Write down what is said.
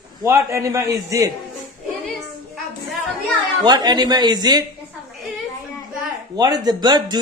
What animal is it? It is a bird. What animal is it? It is a bird. What is the bird